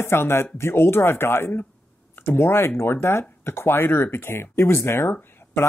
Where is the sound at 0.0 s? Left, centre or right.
Left.